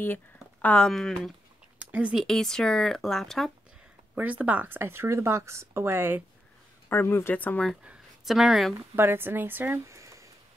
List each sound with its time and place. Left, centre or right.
0.0 s speech: left; by 1.3 s centre
1.9 s speech: centre
2.1 s speech: centre
4.1 s speech: centre
6.9 s speech: left
7.3 s speech: centre
8.3 s speech: centre
8.9 s speech: right
9.8 s a sound: right